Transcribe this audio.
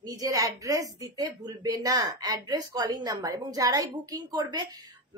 নিজের অ্যাড্রেস দিতে ভুলবে না, address, calling number. এবং যারাই বুকিং করবে,